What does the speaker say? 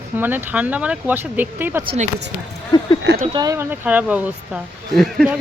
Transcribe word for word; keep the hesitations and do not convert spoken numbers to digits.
মানে ঠান্ডা, মানে কুয়াশা দেখতেই পাচ্ছি না কিছু, এতটাই মানে খারাপ অবস্থা।